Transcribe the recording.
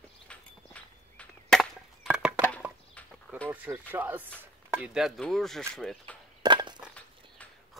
Коротше, час іде дуже швидко.